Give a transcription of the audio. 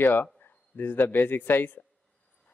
Here this is the basic size.